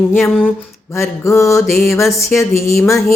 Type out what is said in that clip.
భర్గో దేవస్య ధీమహి.